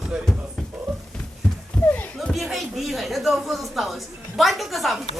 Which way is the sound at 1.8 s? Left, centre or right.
Left.